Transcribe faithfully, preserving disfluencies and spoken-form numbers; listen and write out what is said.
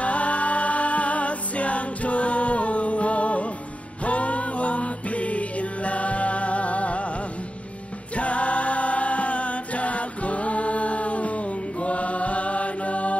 Siang tho hong hong pi la ta ta kong guano.